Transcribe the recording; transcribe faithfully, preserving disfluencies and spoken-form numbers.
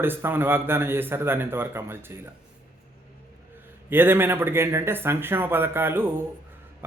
ఇస్తామని వాగ్దానం చేశారు, దాన్ని ఇంతవరకు అమలు చేయలే. ఏదేమైనప్పటికీ ఏంటంటే సంక్షేమ పథకాలు.